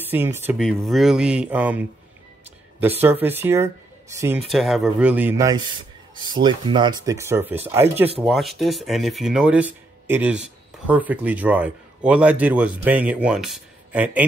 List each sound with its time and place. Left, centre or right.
0.0 s speech: centre